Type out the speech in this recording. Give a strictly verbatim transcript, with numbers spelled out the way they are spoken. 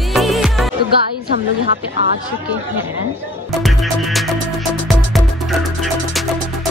तो गाइस हम लोग यहाँ पे आ चुके हैं।